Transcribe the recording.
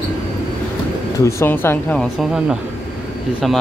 To 松山，开往松山了。